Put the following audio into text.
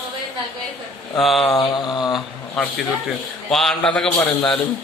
ആ മടക്കി ചുറ്റി വേണ്ടെന്നൊക്കെ പറയുന്നാലും.